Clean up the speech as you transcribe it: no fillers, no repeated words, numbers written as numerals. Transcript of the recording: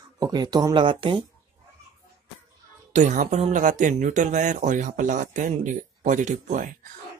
Okay, तो हम लगाते हैं, तो यहाँ पर हम लगाते हैं न्यूट्रल वायर और यहाँ पर लगाते हैं पॉजिटिव वायर।